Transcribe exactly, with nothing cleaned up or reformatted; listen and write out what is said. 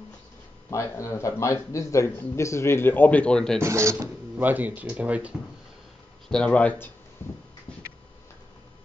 My and then I type my. This is like this is really object oriented way of writing it. You can write. So then I write.